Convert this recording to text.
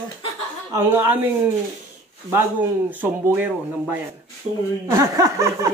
Ang aming bagong sombongero ng bayan.